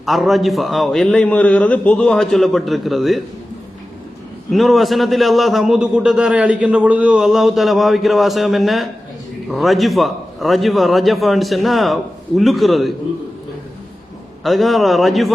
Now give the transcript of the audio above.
அர்-ரஜ்ஃபா எல்லை மீறுகிறது பொதுவாக சொல்லப்பட்டிருக்கிறது. இன்னொரு வசனத்தில் அல்லாஹ் சமூது கூட்டத்தாரை அழிக்கின்ற பொழுது அல்லாஹ் தஆலா பாவிக்கிற வாசகம் என்ன? ரஜ்ஃபா. ரஜ்ஃபா ரஜஃபான்னு சொன்னா உலுக்குறது. அதுக்காக ரஜ்ஃபா.